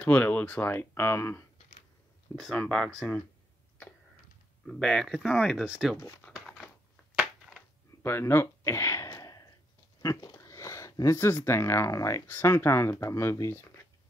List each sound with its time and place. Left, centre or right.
0.0 s speech: centre
2.5 s speech: centre
4.6 s speech: centre
5.2 s speech: left
5.5 s speech: centre
6.3 s a sound: centre
7.2 s crushing: centre
8.0 s a sound: left
11.1 s speech: left
12.3 s speech: left